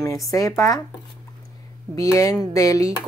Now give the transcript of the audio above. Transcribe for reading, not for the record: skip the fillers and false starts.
Me sepa bien deli.